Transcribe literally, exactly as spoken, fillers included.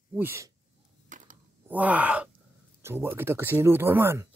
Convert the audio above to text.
Wih. Wah, coba kita ke sini dulu teman-teman.